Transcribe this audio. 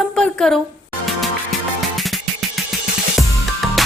સંપર્ક કરો.